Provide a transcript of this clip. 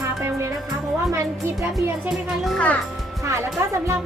ไปโรงเรียนนะคะ เพราะว่ามันผิดระเบียบใช่ไหมคะลูก ค่ะ ค่ะ แล้วก็สำหรับ